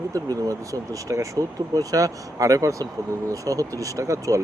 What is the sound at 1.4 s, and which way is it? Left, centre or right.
Speech, right.